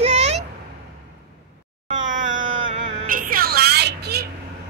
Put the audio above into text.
Deixe seu like.